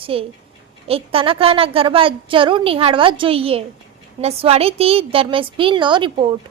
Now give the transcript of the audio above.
છે. એક તનકડાના ગરબા જરૂર નિહાળવા જોઈએ. નસવાડીથી ધર્મેશ ભીલનો રિપોર્ટ.